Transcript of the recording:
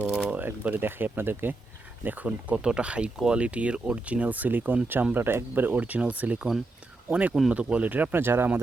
একবারে দেখাই আপনাদেরকে, দেখুন কতটা হাই কোয়ালিটির অরিজিনাল সিলিকন, চামড়াটা একবারে অরিজিনাল সিলিকন, অনেক উন্নত কোয়ালিটির। আপনারা যারা আমাদের